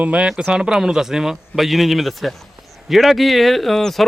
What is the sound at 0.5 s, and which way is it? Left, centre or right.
A man's voice, centre.